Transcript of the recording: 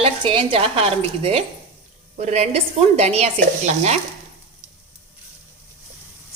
Colour change ஆக ஆரம்பிக்குது. ஒரு 2 ஸ்பூன் தனியா சேர்த்துக்கலாங்க.